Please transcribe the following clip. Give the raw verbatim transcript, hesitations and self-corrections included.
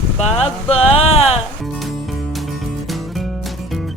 বাবা।